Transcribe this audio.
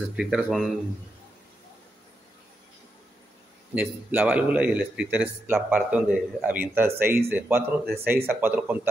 Splitters son la válvula y el splitter es la parte donde avienta de 6 a 4 contactos.